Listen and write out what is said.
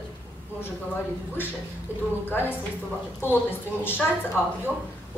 Мы уже говорили выше, это уникальное свойство воды. Плотность уменьшается, а объем